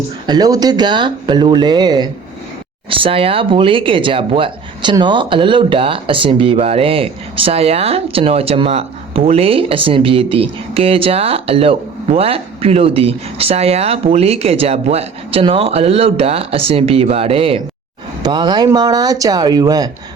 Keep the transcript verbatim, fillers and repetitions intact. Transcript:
အလုပ်သစ်ကဘယ်လိုလဲ။ Saya boleh kerja buat ကျွန်တော်အလုပ်လုပ်တာအဆင်ပြေပါတယ်။ Saya ကျွန်တော်ကျမ boleh အဆင်ပြေသည် kerja အလုပ် buat ပြုလုပ်သည်။ Saya boleh kerja buat ကျွန်တော်အလုပ်လုပ်တာအဆင်ပြေပါတယ်။ Bagaimana cari wang.